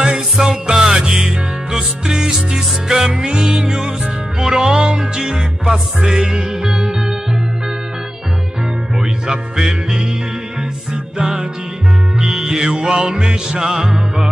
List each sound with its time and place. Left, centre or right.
0.0 s music: centre
8.9 s music: centre
12.2 s music: centre